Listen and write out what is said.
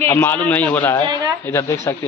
अब मालूम नहीं हो रहा है। इधर देख सकते।